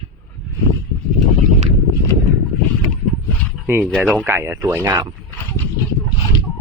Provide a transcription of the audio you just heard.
นี่แต่โรงไก่อะสวยงาม